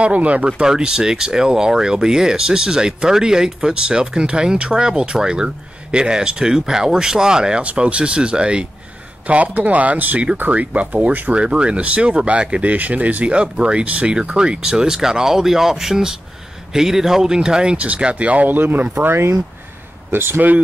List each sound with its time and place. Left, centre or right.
0.0 s speech: right
0.5 s speech: centre; by 11.3 s right
11.3 s speech: right
19.0 s speech: right